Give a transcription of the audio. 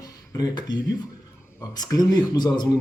реактивів, скляних, ну зараз вони.